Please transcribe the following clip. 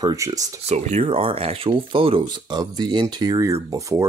purchased. So here are actual photos of the interior before